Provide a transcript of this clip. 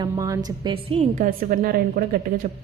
అమ్మ అని చెప్పేసి ఇంకా శివనారాయణ కూడా గట్టిగా చెప్తారు.